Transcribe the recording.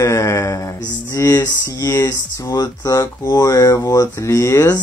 Здесь есть вот такое вот лезвие.